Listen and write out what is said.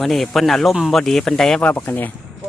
มื้อนี้เพิ่นอารมณ์บ่ดีปานใดว่าบักนี้